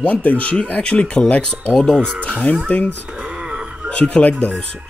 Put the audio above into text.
One thing, she actually collects all those time things. She collects those.